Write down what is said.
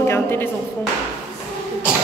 Regardez les enfants.